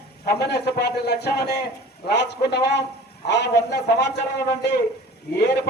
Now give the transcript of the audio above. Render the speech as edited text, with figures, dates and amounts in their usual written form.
Communist party లక్ష్యమని రాసుకున్నాము. ఆ 100 సంవత్సరాల నుండి.